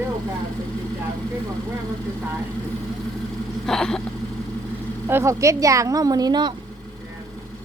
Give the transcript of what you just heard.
โอกาสไปกินยามันขึ้นบอกว่ามันจะตาย เออเขาเก็บยางเนาะมื้อนี้เนาะ แม่น